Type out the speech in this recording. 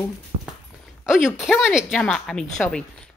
Oh, you're killing it, Gemma. I mean, Shelby.